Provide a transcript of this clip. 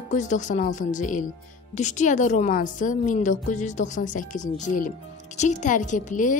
1996-cı il, Düşdü yada romansı 1998-ci il, Kiçik tərkibli.